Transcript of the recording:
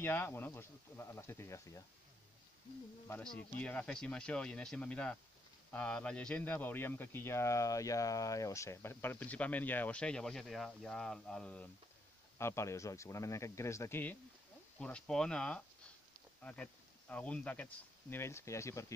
Hi ha, bueno, doncs, l'estratigrafia. Vale, si aquí agaféssim això i anéssim a mirar a la llegenda, veuríem que aquí hi ha Eocè. Principalment hi ha Eocè, llavors hi ha el Paleozoic. Segurament aquest gres d'aquí correspon a algun d'aquests nivells que hi hagi per aquí.